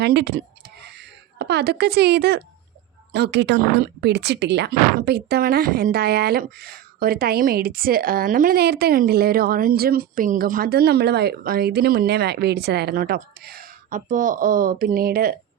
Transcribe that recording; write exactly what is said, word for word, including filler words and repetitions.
കണ്ടിട്ടുണ്ട്. അപ്പോൾ അതൊക്കെ ചെയ്ത് നോക്കിയിട്ടൊന്നും പിടിച്ചിട്ടില്ല. അപ്പോൾ ഇത്തവണ എന്തായാലും ഒരു തൈ മേടിച്ച്, നമ്മൾ നേരത്തെ കണ്ടില്ലേ ഒരു ഓറഞ്ചും പിങ്കും, അതും നമ്മൾ ഇതിന് മുന്നേ മേടിച്ചതായിരുന്നു കേട്ടോ. അപ്പോൾ പിന്നീട്.